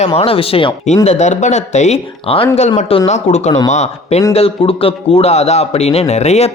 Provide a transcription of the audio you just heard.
விஷயம். இந்த தர்ப்பணத்தை ஆண்கள் மட்டும்தான் கொடுக்கணுமா, பெண்கள் கொடுக்க கூடாதா அப்படின்னு நிறைய